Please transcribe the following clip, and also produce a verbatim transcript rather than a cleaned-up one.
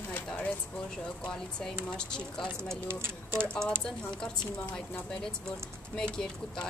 Հայտարարեց, որ կոալիցիայի մաս չի կազմելու, որ ԱԱԾ-ն հանկարծ հիմա հայտնաբերեց, որ մեկ-երկու տարի։